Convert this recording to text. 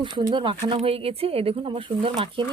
খুব সুন্দর মাখানো হয়ে গেছে। এই দেখুন আমার সুন্দর মাখিয়ে।